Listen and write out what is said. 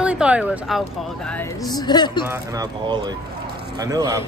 Really thought it was alcohol, guys. I'm not an alcoholic. I know.